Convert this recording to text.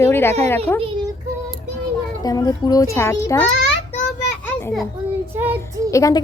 ঘুরে দেখায় দেখো, এটা আমাদের পুরো ছাদটা। এখান থেকে।